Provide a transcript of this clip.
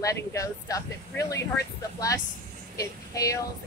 Letting go stuff that really hurts the flesh, it pales.